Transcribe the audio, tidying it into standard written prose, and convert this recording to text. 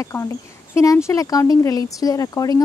Accounting. Financial accounting relates to the recording.